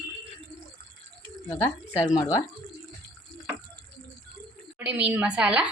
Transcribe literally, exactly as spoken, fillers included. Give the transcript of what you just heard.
ಇವಾಗ ಸರ್ವ್ ಮಾಡುವ. ನೋಡಿ, ಮೀನು ಮಸಾಲ.